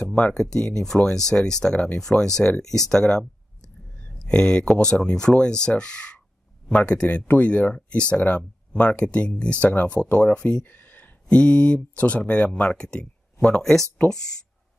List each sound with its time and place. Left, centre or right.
0.0 s speech: centre